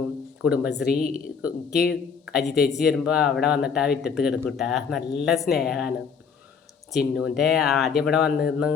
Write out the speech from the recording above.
കുടുംബശ്രീക്ക് അജിതേച്ചി വരുമ്പോൾ അവിടെ വന്നിട്ട് ആ മുറ്റത്ത് കിടക്കൂട്ടാ. നല്ല സ്നേഹമാണ്. ചിന്നുവിന്റെ ആദ്യം ഇവിടെ വന്നിരുന്ന്.